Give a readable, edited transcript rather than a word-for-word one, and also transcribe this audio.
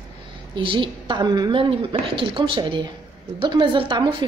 يجي طعم ما نحكي لكمش عليه، دوك مازال طعمو في.